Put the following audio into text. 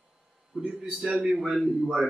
Could you please tell me when you were